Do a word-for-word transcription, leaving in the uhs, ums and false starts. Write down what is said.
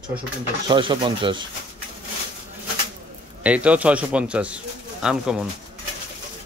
ছয়শো পঞ্চাশ। এইটাও ছয়শো পঞ্চাশ, আনকমন।